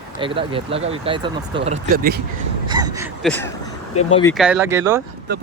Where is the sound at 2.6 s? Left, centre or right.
Centre.